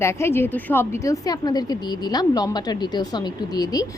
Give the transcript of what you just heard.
দেখাই, যেহেতু সব ডিটেলসই আপনাদেরকে দিয়ে দিলাম, লম্বাটার ডিটেলসও আমি একটু দিয়ে দিই।